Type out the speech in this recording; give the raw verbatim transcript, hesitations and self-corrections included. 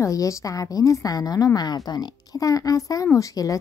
رایج در بین زنان و مردانه که در اثر مشکلات.